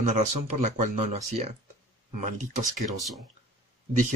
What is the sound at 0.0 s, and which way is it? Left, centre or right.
Speech, right.